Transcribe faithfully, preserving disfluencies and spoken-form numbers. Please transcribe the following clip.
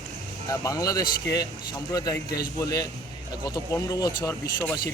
বাংলাদেশকে সাম্প্রদায়িক দেশ বলে গত পনেরো বছর বিশ্ববাসীর।